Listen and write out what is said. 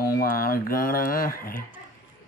Palakkad.